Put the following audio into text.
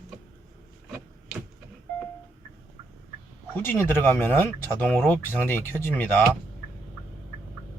후진이 들어가면은 자동으로 비상등이 켜집니다.